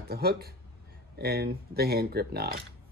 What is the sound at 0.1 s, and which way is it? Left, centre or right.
Speech, right.